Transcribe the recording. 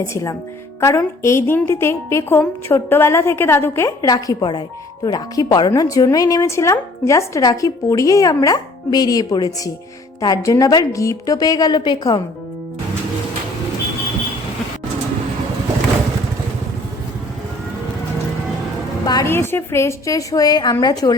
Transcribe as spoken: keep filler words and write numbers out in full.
নেমেছিলাম, কারণ এই দিনটিতে পেখম ছোট্টবেলা থেকে দাদুকে রাখি পরায়, তো রাখি পরানোর জন্যই নেমেছিলাম। জাস্ট রাখি পরিয়েই আমরা বেরিয়ে পড়েছি। তার জন্য আবার গিফটও পেয়ে গেল পেখম। বাড়ি এসে ফ্রেশ ট্রেশ হয়ে আমরা চলে।